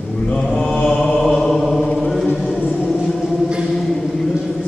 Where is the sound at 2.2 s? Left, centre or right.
Centre.